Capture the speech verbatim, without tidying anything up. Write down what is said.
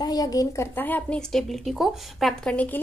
है या गेन करता है अपनी स्टेबिलिटी को प्राप्त करने के लिए।